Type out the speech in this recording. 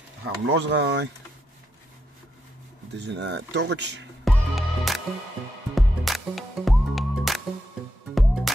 Dan gaan we hem losdraaien. Het is een torch.